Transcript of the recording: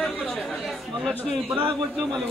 మళ్ళీ వచ్చినాం, ఇప్పుడు వచ్చినాం మళ్ళీ.